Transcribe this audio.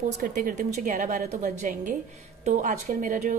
Post करते करते मुझे 11-12 तो बज जाएंगे। तो आजकल मेरा जो